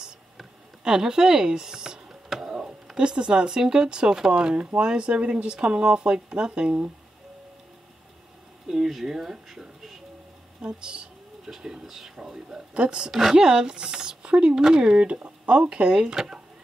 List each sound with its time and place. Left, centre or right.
0.8 s speech: centre
2.2 s a sound: centre
2.5 s speech: centre
8.6 s speech: centre
10.6 s speech: right
12.8 s speech: right
13.1 s speech: centre
13.4 s speech: centre
15.9 s speech: centre